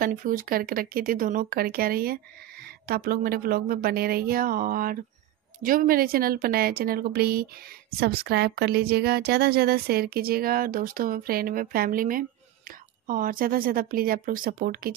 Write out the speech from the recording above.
Confuse करके रखी थी, दोनों कर क्या रही है। तो आप लोग मेरे ब्लॉग में बने रहिए और जो भी मेरे चैनल पर नए चैनल को प्लीज़ सब्सक्राइब कर लीजिएगा, ज़्यादा से ज़्यादा शेयर कीजिएगा दोस्तों में, फ्रेंड में, फैमिली में, और ज़्यादा से ज़्यादा प्लीज़ आप लोग सपोर्ट कीजिए।